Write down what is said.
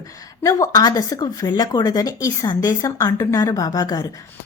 నువ్వు ఆ దశకు వెళ్ళకూడదని ఈ సందేశం అంటున్నారు బాబాగారు.